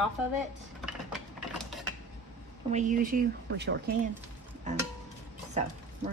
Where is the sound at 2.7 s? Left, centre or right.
Centre.